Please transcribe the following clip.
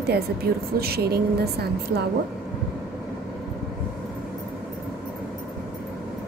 There's a beautiful shading in the sunflower.